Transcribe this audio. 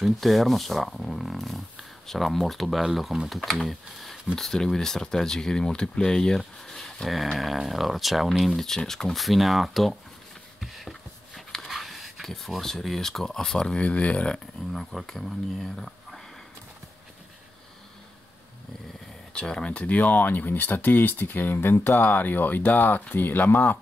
Interno sarà molto bello come tutte le guide strategiche di multiplayer. Allora c'è un indice sconfinato che forse riesco a farvi vedere in una qualche maniera. C'è veramente di ogni, quindi statistiche, inventario, i dati, la mappa.